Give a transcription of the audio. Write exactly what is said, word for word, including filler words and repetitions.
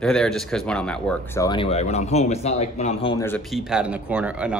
They're there just 'cause when I'm at work. So anyway, when I'm home, it's not like when I'm home, there's a pee pad in the corner and